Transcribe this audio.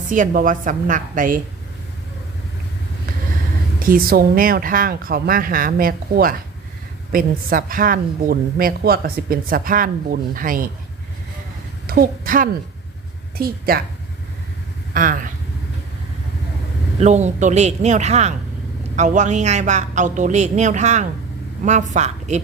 เซียนบ่ว่าสำนักใด ที่ส่งแนวทางเข้ามาหาแม่ครัว เป็นสะพานบุญ แม่ครัวก็สิเป็นสะพานบุญให้ทุกท่านที่จะลงตัวเลขแนวทาง เอาว่าง่ายๆว่าเอาตัวเลขแนวทางมาฝาก